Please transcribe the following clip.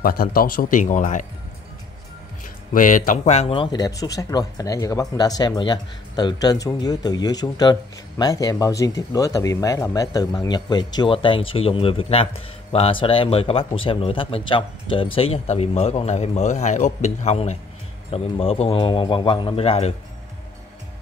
Và thanh toán số tiền còn lại. Về tổng quan của nó thì đẹp xuất sắc rồi, hồi nãy giờ các bác cũng đã xem rồi nha, từ trên xuống dưới, từ dưới xuống trên. Máy thì em bao zin tuyệt đối, tại vì máy là máy từ mạng Nhật về, chưa qua tan, sử dụng người Việt Nam. Và sau đây em mời các bác cùng xem nội thất bên trong. Chờ em xí nha, tại vì mở con này phải mở hai ốp bên hông này, rồi mới mở vân vân vân vân nó mới ra được.